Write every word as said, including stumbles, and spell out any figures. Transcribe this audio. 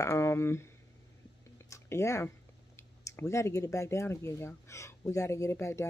Um, yeah, we gotta get it back down again, y'all. We gotta get it back down.